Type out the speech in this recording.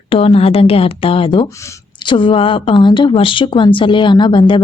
Turn ಆದಂಗೆ ಅರ್ಥ ಅದು. ಸೊ ಅಂದರೆ ವರ್ಷಕ್ಕೆ ಒಂದ್ಸಲ ಹಣ ಬಂದೇ.